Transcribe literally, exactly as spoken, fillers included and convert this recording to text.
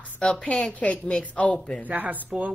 Of pancake mix open. Is that how spoiled?